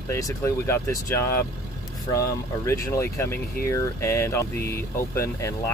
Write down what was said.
Basically, we got this job from originally coming here and on the open and lock.